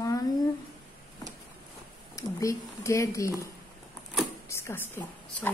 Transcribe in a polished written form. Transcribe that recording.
One Big Daddy. Disgusting. Sorry.